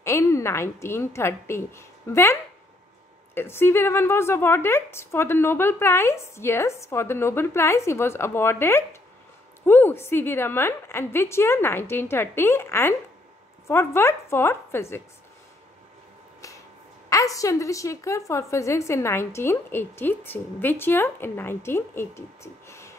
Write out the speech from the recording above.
In 1930. When C.V. Raman was awarded for the Nobel Prize? Yes, for the Nobel Prize he was awarded. Who? C.V. Raman. And which year? 1930. And for what? For physics. S. Chandrasekhar for physics in 1983. Which year? In 1983.